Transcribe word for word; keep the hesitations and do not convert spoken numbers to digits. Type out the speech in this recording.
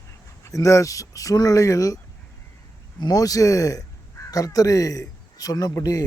இந்த சூ- சூழ்நிலையில் மோசே கர்த்தரை சொன்னபடி.